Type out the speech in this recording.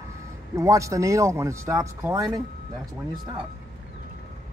You watch the needle. When it stops climbing, that's when you stop.